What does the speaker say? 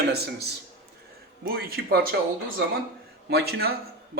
Diyemezsiniz. Bu iki parça olduğu zaman makina.